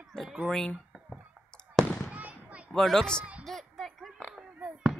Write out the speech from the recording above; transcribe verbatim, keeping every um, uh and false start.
The green. Well, it looks. That, that could be one of those.